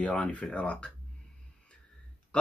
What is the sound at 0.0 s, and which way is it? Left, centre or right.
Speech, left.